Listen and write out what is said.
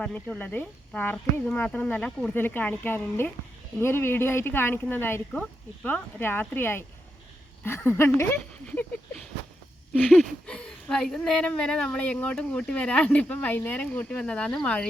വന്നിട്ടുള്ളത്. പാർക്ക് ഇത് മാത്രമല്ല, കൂടുതൽ കാണിക്കാനുണ്ട്. ഇനിയൊരു വീഡിയോ ആയിട്ട് കാണിക്കുന്നതായിരിക്കും. ഇപ്പോൾ രാത്രിയായി, അതുകൊണ്ട് വൈകുന്നേരം വരെ നമ്മൾ എങ്ങോട്ടും കൂട്ടി വരാണ്ട് ഇപ്പം വൈകുന്നേരം കൂട്ടി വന്നതാണ്. മഴ.